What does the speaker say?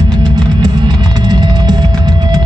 (no speech)